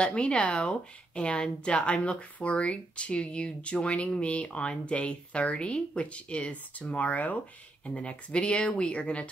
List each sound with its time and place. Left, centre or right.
0.0 s speech: left